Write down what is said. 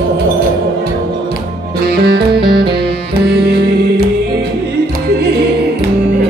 (no speech)